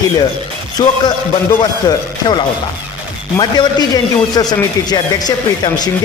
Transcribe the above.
चोख बंदोबस्त ठेवला होता. मध्यवर्ती जयंती उत्सव समितीचे अध्यक्ष प्रीतम शिंदे.